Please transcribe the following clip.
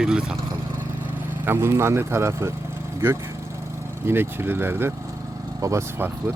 Kirli takkalı. Yani bunun anne tarafı gök. Yine kirlilerde. Babası farklı.